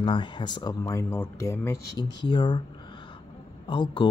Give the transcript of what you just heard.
Has a minor damage in here. I'll go.